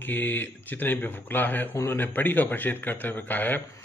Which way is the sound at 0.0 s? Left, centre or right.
Left.